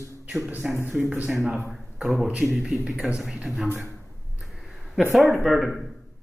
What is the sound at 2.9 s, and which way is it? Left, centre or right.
Speech, right.